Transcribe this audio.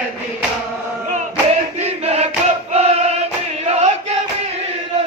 دیاں۔ دیندی میں کفن آ کے ویرن۔